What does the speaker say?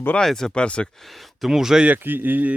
Збирається персик, тому вже як і